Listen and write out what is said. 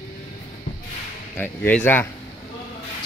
Đấy, ghế da.